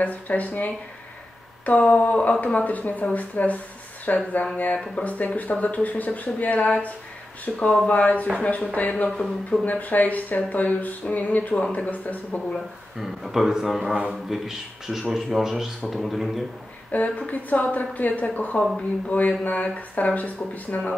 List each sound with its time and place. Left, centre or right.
0.0 s speech: left
9.1 s a man's voice: centre
9.7 s speech: left
13.0 s speech: centre
16.9 s speech: left